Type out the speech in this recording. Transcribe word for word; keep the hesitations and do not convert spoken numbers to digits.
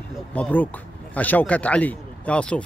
مبروك يا شوكت علي يا صوفي.